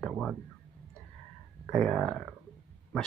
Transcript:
Tawag. Kaya.